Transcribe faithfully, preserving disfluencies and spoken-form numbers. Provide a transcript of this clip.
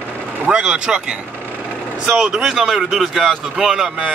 Regular trucking. So the reason I'm able to do this, guys, because growing up, man,